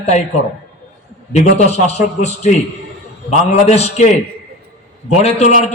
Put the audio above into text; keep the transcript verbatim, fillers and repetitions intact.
তাই করো। বিগত শাসক গোষ্ঠী বাংলাদেশকে গড়ে তোলার।